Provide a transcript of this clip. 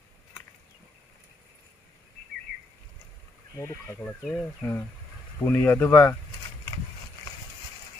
Modu khakla se. Puni ya de ba.